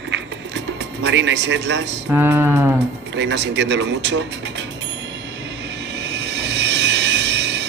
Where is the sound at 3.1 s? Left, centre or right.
Right.